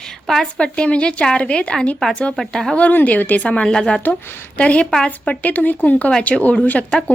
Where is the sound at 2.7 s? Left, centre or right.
Left.